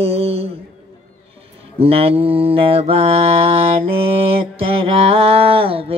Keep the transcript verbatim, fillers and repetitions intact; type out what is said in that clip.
ನನ್ನ ಬಾನೆ ತರಾವೆ.